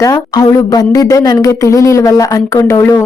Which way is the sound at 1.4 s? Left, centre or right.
Left.